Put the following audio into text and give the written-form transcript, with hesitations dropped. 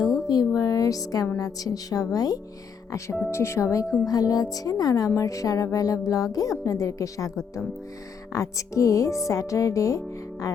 Hello viewers, কেমন আছেন সবাই? আশা করছি সবাই খুব ভালো আছেন। আর আমার সারাবেলা ব্লগে আপনাদেরকে স্বাগতম। আজকে স্যাটারডে আর